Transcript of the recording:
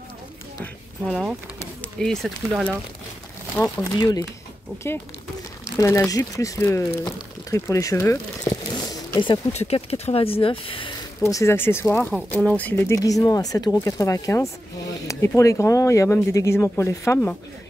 Voilà. Et cette couleur là en violet. Ok. On a la jupe plus le truc pour les cheveux. Et ça coûte 4,99 € pour ces accessoires. On a aussi les déguisements à 7,95 €. Et pour les grands, il y a même des déguisements pour les femmes.